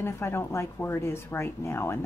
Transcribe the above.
if I don't like where it is right now. And